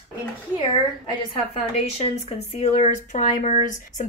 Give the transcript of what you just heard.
In here, I just have foundations, concealers, primers, some